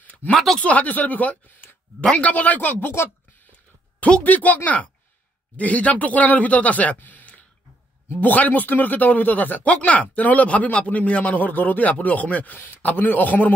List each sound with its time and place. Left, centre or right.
0.0 s a sound: left
0.3 s speech: centre
0.6 s speech: left
4.0 s speech: left